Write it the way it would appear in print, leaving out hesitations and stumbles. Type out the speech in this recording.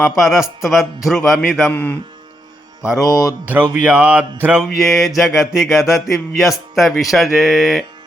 అపరస్త్వధ్రువమిదం పరోధ్రవ్యాద్రవ్యే జగతి గదతి వ్యస్త విషయే.